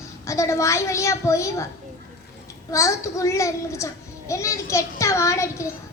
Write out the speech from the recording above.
அதோட வாய் வழியாக போய் வகுத்துக்குள்ளே இருந்துச்சான். என்ன இது கெட்ட வாடை அடிக்குது.